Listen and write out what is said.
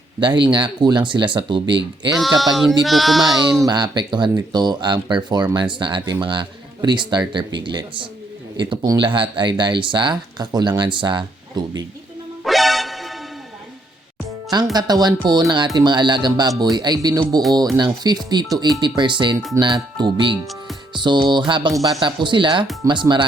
Dahil nga kulang sila sa tubig. And kapag hindi po kumain, maapektuhan nito ang performance ng ating mga pre-starter piglets. Ito pong lahat ay dahil sa kakulangan sa tubig. Ang katawan po ng ating mga alagang baboy ay binubuo ng 50 to 80% na tubig. So habang bata po sila, mas marami